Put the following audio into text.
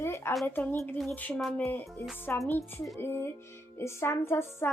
Ale to nigdy nie trzymamy samicy, samca z